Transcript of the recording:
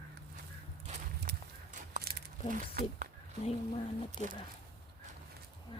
Pansit na yung mga natira.